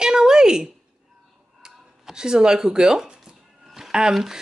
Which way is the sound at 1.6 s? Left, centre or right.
Centre.